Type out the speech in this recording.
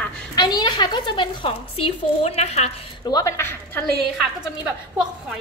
อันนี้นะคะก็จะเป็นของซีฟู้ดนะคะ หรือว่าเป็นอาหารทะเลค่ะ ก็จะมีแบบพวกหอย